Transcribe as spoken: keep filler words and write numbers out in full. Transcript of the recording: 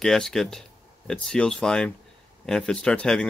gasket. It seals fine, and if it starts having